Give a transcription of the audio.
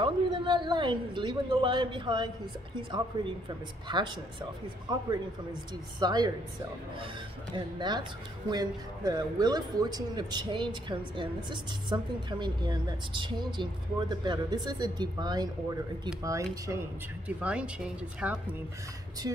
Stronger than that lion. He's leaving the lion behind. He's operating from his passionate self. He's operating from his desired self. And that's when the Wheel of Fortune of change comes in. This is something coming in that's changing for the better. This is a divine order, a divine change. Divine change is happening to